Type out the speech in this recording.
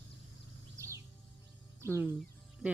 อืม